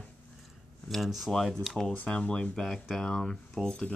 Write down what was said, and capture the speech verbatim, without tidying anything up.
And then slide this whole assembly back down, bolt it.